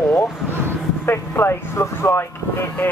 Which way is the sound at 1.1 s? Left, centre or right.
Left.